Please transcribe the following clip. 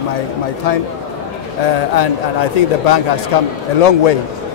My time, and I think the bank has come a long way.